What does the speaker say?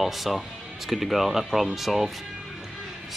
So it's good to go. That problem solved.